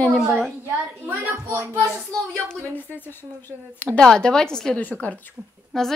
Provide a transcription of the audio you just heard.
Не было. Яр і У мене перше слово яблуня. Мені здається, що ми вже не це. Да, давайте следующую карточку.